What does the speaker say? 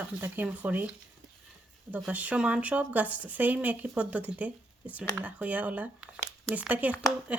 তাকে আমি করি দরকার সমান সব গাছ সেম একই পদ্ধতিতে। বিসমিল্লাহ হইয়া ওলা নিচ থাকি একটু।